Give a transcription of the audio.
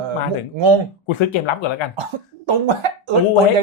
มาถึง งง กูซื้อเกมรับก่อนแล้วกัน ตรงไว้ รู้ไว้